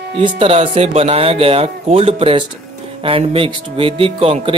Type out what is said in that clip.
इस तरह से बनाया गया cold pressed and mixed Vedic concrete.